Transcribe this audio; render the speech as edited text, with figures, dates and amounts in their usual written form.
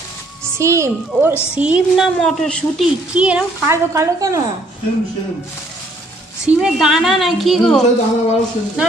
সিম, ও সিম না মটরশুঁটি কি এরকম কালো কালো কেন? সিমের দানা না কি গো? না।